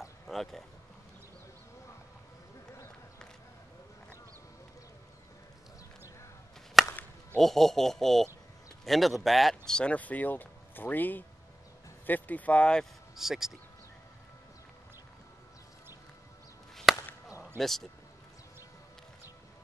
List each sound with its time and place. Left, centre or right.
0.3 s speech: centre
6.8 s chop: centre
7.3 s speech: centre
13.1 s speech: centre
16.9 s chop: centre
17.6 s speech: centre